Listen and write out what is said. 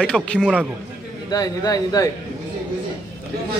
Кимураго. Не дай, не дай, не дай.